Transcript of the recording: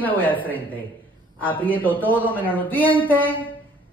Me voy al frente. Aprieto todo menos los dientes.